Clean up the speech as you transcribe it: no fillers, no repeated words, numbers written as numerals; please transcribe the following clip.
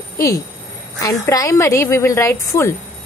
E. And primary we will write full.